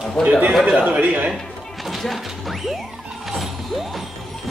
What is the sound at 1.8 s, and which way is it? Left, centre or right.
Speech, centre.